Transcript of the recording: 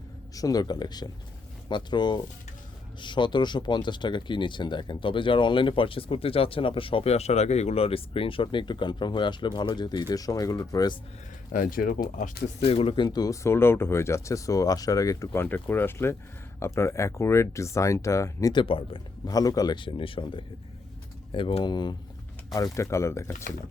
সুন্দর কালেকশন, মাত্র 1750 টাকা কি নিচ্ছেন দেখেন। তবে যারা অনলাইনে পারচেস করতে চাচ্ছেন, আপনার শপে আসার আগে এগুলোর স্ক্রিনশট নিয়ে একটু কনফার্ম হয়ে আসলে ভালো, যেহেতু ঈদের সময় এগুলো ড্রেস যেরকম আসতেছে এগুলো কিন্তু সোল্ড আউট হয়ে যাচ্ছে। সো আসার আগে একটু কন্ট্যাক্ট করে আসলে আপনার অ্যাকুরেট ডিজাইনটা নিতে পারবেন। ভালো কালেকশন নিঃসন্দেহে। এবং আরেকটা কালার দেখাচ্ছিলাম।